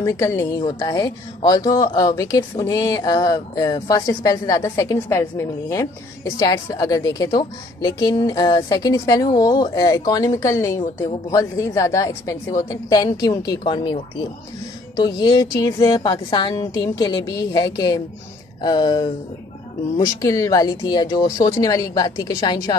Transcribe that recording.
Economical नहीं होता है। ऑल्दो विकेट्स उन्हें फर्स्ट स्पेल से ज़्यादा सेकंड स्पेल्स में मिली हैं, स्टैट्स अगर देखें तो, लेकिन सेकंड स्पेल में वो इकोनॉमिकल नहीं होते, वो बहुत ही ज़्यादा एक्सपेंसिव होते हैं। 10 की उनकी इकॉनमी होती है। तो ये चीज़ पाकिस्तान टीम के लिए भी है कि मुश्किल वाली थी या जो सोचने वाली एक बात थी कि शाहीन शाह।